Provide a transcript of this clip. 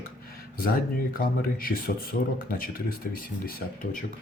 Задньої камери 640 на 480 точок.